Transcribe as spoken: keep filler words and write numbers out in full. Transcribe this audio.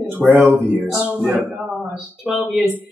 twelve years. Oh my yeah. gosh, twelve years.